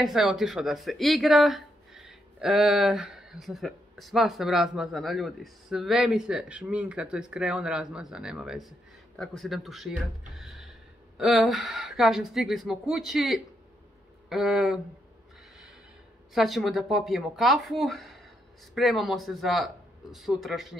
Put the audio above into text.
Sad je otišao da se igra. Sva sam razmazana, ljudi. Sve mi se šminka, to je kreon razmaza, nema veze. Tako se idem tuširat. Kažem, stigli smo kući. Sad ćemo da popijemo kafu. Spremamo se za sutrašnji.